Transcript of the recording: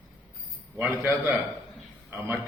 వాళ్ళ చేత ఆ మట్టి.